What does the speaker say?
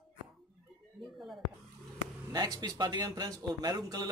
Next piece பார்த்தீங்கன்னா friends, ஒரு maroon கலர்ல.